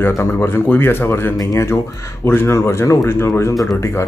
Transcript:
या तमिल वर्जन, कोई भी ऐसा वर्जन नहीं है जो ओरिजिनल वर्जन है। Original version the dirty car.